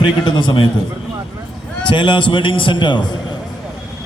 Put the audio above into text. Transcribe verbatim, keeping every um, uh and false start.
കിട്ടുന്ന സമയത്ത് ചേലാസ് wedding centre.